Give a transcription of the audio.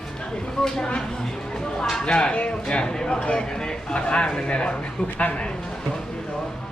พูดใช่ไหม ใช่เนี่ย โอเค สักข้างหนึ่งเนี่ยแหละไม่รู้ข้างไหน